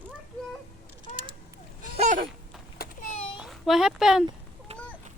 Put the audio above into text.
What happened?